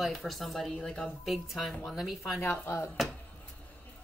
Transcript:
For somebody, like a big time one. Let me find out.